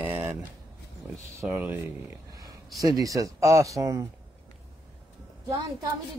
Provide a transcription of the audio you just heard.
And we certainly, Cindy says, awesome. John, tell me.